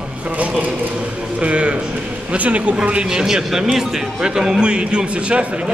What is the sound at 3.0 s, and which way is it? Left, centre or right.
A man's voice, centre.